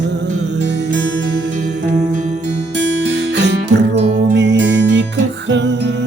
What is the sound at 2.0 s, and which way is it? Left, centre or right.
Music, right.